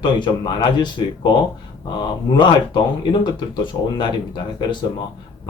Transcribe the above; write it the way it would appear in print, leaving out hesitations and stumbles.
활동이 좀 많아질 수 있고 문화활동 이런 것들도 좋은 날입니다. 그래서 뭐